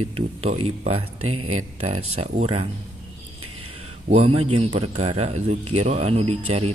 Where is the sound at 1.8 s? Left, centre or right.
Right.